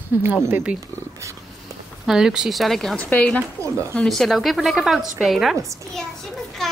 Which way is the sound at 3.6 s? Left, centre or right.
Right.